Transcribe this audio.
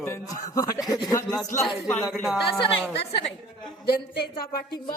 त्यांचा पाठिंबा दिसलाच पाहिजे लग्नात. तसं नाही, तसं नाही, जनतेचा पाठिंबा.